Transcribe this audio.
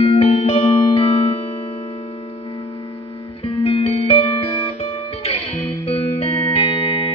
(no speech)